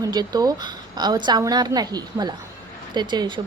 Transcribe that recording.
म्हणजे तो चावणार नाही मला त्याच्या हिशोब.